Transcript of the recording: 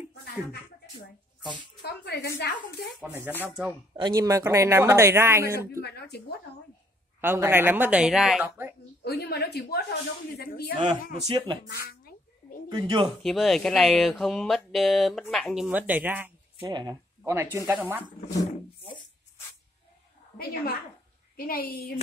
Con này nó cắn có chết người. Không. Không, con này rắn giáo không chết. Con này rắn giáo trâu. Nhưng mà con này là mất đầy rai hơn. Nhưng mà nó chỉ buốt thôi. Không, con này là mất đầy rai. Ừ, nhưng mà nó chỉ buốt thôi, nó không như rắn kia. Nó siết này. Kinh chưa? Thì bởi cái này không mất mạng nhưng mất đầy rai. Thế hả? Con này chuyên cắn vào mắt. Thế nhưng mà cái này.